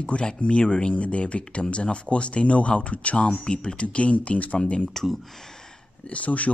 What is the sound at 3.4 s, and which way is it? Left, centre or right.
Speech, left.